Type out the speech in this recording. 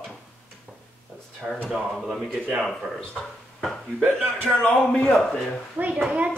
Let's turn it on, but let me get down first. You better not turn it on me up there. Wait, don't you have